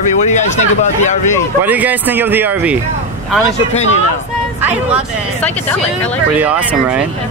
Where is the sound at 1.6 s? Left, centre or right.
Centre.